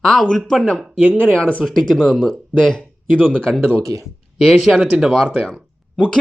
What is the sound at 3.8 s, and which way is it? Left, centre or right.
Speech, right.